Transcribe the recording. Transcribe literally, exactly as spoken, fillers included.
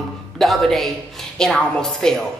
the other day and I almost fell.